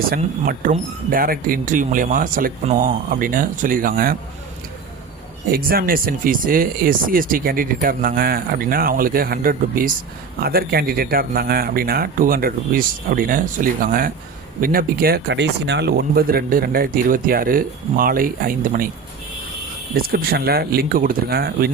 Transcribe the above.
மற்றும் direct interview மூலயமா select பண்ணுவோம் அப்படின்னு சொல்லியிருக்காங்க. Examination fees SC ST கேண்டிடேட்டாக இருந்தாங்க அப்படின்னா அவங்களுக்கு 100 ருபீஸ், அதர் கேண்டிடேட்டாக இருந்தாங்க அப்படின்னா 200 ருபீஸ் அப்படின்னு சொல்லியிருக்காங்க. விண்ணப்பிக்க கடைசி நாள் 9/2/2026 மாலை 5 மணி. டிஸ்கிரிப்ஷனில் லிங்க் கொடுத்துருக்கேன்.